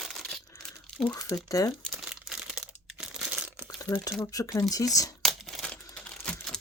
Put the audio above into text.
uchwyty, które trzeba przykręcić.